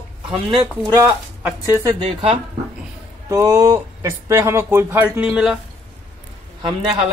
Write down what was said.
हमने पूरा अच्छे से देखा तो इस पे हमें कोई फॉल्ट नहीं मिला। हमने।